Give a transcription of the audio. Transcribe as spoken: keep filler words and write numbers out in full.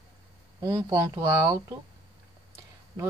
Um ponto alto. No